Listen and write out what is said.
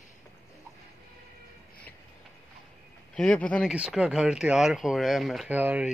ये पता नहीं किसका घर तैयार हो रहा है, मेरे ख्याल।